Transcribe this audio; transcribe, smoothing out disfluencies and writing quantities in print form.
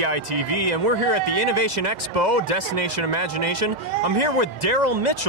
TV, and we're here at the Innovation Expo, Destination Imagination. I'm here with Daryl Mitchell.